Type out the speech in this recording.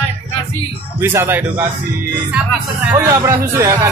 Edukasi. Wisata edukasi. Oh iya, perah susu ya.